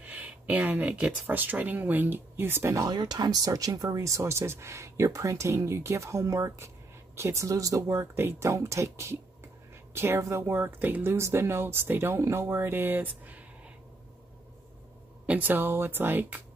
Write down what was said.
And it gets frustrating when you spend all your time searching for resources, you're printing, you give homework, kids lose the work, they don't take care of the work, they lose the notes, they don't know where it is. And so it's like,